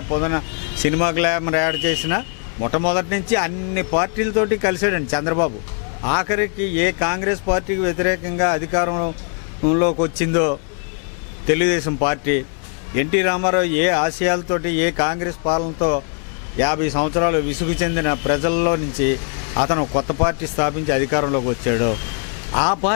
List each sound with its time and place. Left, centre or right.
0.1 s speech: left